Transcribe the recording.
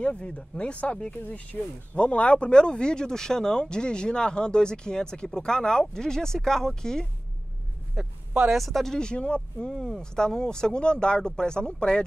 Vida. Nem sabia que existia isso. Vamos lá, é o primeiro vídeo do Xenão dirigindo a Ram 2500 aqui pro canal. Dirigir esse carro aqui, parece que você tá dirigindo você tá no segundo andar do prédio, você tá num prédio.